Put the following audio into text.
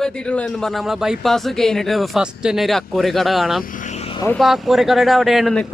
എത്തിയിട്ടുള്ളതെന്ന് പറഞ്ഞാൽ നമ്മളെ ബൈപ്പാസ് കഴിഞ്ഞിട്ട് ഫസ്റ്റ് തന്നെ ഒരു അക്വേറിയ കട കാണാം. നമ്മളിപ്പോൾ അക്വേറിയ കടയുടെ അവിടെയാണ്.